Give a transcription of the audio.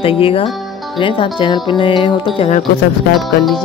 बताइएगा। फ्रेंड्स, आप चैनल पर नए हो तो चैनल को सब्सक्राइब कर लीजिए।